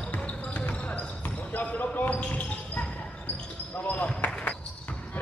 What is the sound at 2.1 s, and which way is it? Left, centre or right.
Basketball bounce, left.